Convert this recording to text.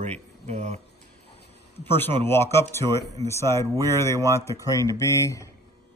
The person would walk up to it and decide where they want the crane to be.